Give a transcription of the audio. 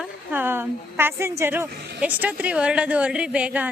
Passenger, ಎಷ್ಟೊತ್ರಿ ಹೊರಡೋದು, ಹೊರಡ್ರಿ ಬೇಗ.